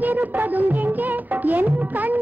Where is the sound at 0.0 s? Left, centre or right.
Right.